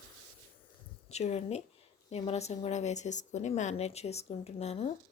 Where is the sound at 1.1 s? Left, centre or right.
Left.